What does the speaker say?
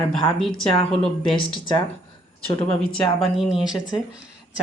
আর ভাবির চা হলো বেস্ট চা। ছোটো ভাবি চা বানিয়ে নিয়ে এসেছে।